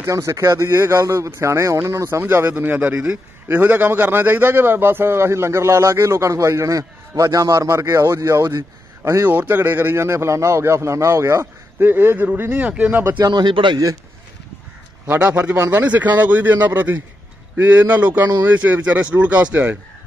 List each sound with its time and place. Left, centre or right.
0.1 s a man's voice: right
2.1 s a man's voice: right
7.7 s speech: right
9.0 s a man's voice: right
11.8 s speech: right
12.5 s speech: right
13.2 s a man's voice: right
15.1 s speech: right